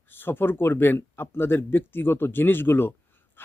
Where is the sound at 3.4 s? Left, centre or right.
Left.